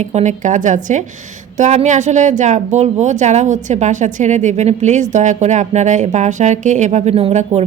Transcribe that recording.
অনেক কাজ আছে। তো আমি আসলে যা বলবো, যারা হচ্ছে বাসা ছেড়ে দেবেন প্লিজ দয়া করে আপনারা বাসাকে এভাবে নোংরা করবেন।